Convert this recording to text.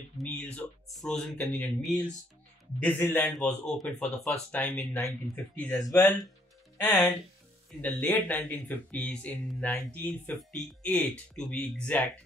Meals, frozen convenient meals. Disneyland was opened for the first time in 1950s as well. And in the late 1950s, in 1958 to be exact,